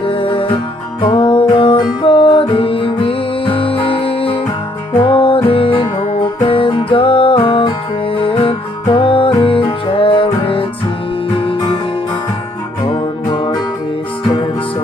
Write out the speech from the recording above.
All one body we, one in hope and doctrine, one in charity. Onward, Christian.